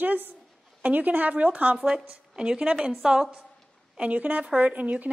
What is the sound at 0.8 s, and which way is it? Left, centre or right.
Speech, right.